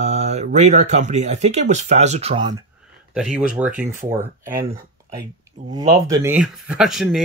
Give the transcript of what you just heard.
radar company. I think it was Phazotron that he was working for. And I love the name, Russian